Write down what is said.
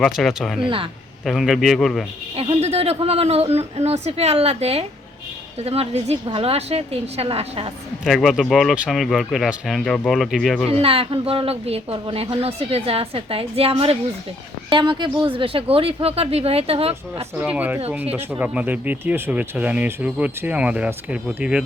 বাচ্চা কাচ্চা হয় না? না। তো এখনকার বিয়ে করবেন? এখন যদি ওইরকম আমার নসিবে আল্লাহ দেয়, যদি আমার রিজিক ভালো আসে তো ইনশাল্লাহ আশা আছে। তো একবার তো বড়লোক স্বামীর ঘর করে আসলেন, এখনকার বড়লোককে বিয়ে করবেন? না, এখন বড় লোক বিয়ে করবো না। এখন নসিবে যা আছে তাই, যে আমারে বুঝবে, যে আমাকে বুঝবে, সে গরিব হোক আর বিবাহিত হোক আর আসসালামু আলাইকুম কোটিপতি হোক, সেটা দর্শক, আপনাদের প্রীতি ও শুভেচ্ছা জানিয়ে শুরু করছি আমাদের আজকের প্রতিবেদন।